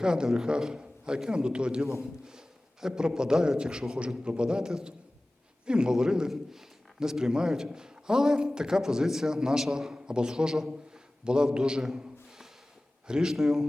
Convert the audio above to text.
Не в гріхах, а яке нам до того діло? Хай пропадають, якщо хочуть пропадати. Їм говорили, не сприймають. Але така позиція наша, або схожа, була б дуже грішною.